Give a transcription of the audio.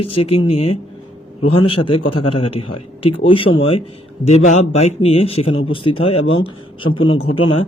Checking নিয়ে রোহানের সাথে কথা কাটাকাটি হয়। ঠিক ওই সময় দেবা বাইক নিয়ে সেখানে উপস্থিত হয় এবং সম্পূর্ণ ঘটনা।